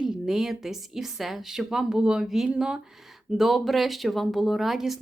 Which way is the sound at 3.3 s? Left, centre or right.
Centre.